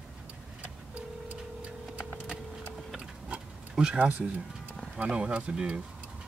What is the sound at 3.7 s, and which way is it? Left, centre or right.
Speech, centre.